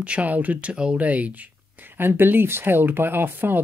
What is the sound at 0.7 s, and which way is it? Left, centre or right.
Speech, centre.